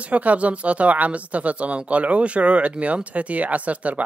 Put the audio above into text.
ዝበዝሑ ካብዞም ጾታዊ ዓመጽ ዝተፈጸሞም ቆልዑ ሽዑ ዕድሚኦም ትሕቲ 14።